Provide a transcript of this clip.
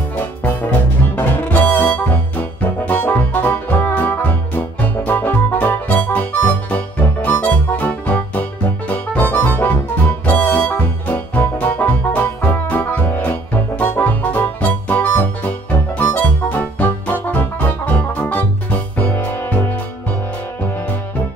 (no speech)